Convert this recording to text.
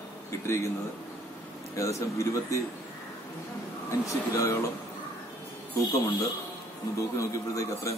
ഇട്ടിരിക്കുന്നത്. ഏകദേശം 25 കിലോയോളം തൂക്കമുണ്ട്. ഒന്ന് തൂക്കി നോക്കിയപ്പോഴത്തേക്ക് അത്രയും.